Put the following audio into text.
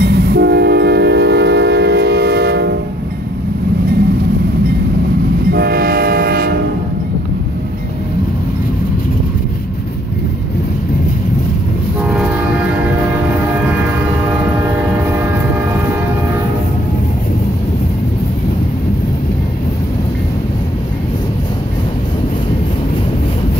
(no speech)